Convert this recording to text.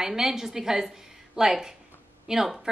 Just because, like, you know,